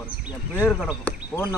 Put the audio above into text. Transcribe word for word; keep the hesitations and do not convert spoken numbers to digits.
என் பேர் கிடக்கும், ஃபோன்.